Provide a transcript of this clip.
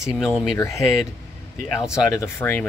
Millimeter head. The outside of the frame.